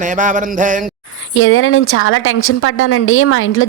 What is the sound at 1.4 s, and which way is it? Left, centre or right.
A woman's voice, left.